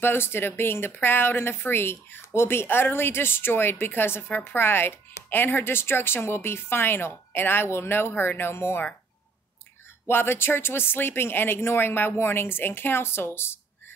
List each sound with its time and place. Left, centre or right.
0.0 s speech: left
10.0 s speech: left